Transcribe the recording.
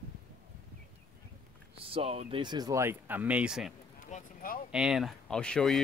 So this is like amazing. And I'll show you.